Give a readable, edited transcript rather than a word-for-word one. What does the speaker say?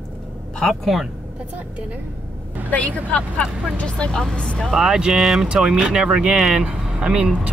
Popcorn. That's not dinner. That you could pop popcorn just like on the stove. Bye, Jim. Until we meet never again. I mean,